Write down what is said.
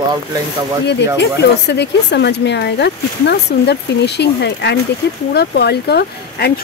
Outline का work. ये देखिए क्लोज से देखिए समझ में आएगा कितना सुंदर फिनिशिंग है। एंड देखिए पूरा पर्ल का एंड।